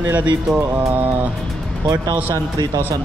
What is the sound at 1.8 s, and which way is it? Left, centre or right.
Speech, right.